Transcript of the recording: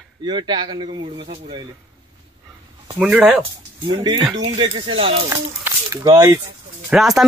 ये टैग करने को मूड में था पूरा ये। मुंडी उठायो। मुंडी धूम देख के ला रहा हूं गाइस। रास्ता।